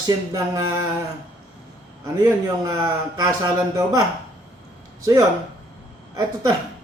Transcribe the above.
Send ng ano yun, yung kasalan daw ba? So yun, ito.